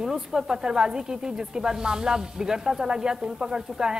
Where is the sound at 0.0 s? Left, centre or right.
Centre.